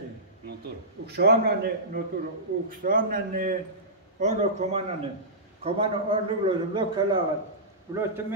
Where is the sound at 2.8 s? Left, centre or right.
Right.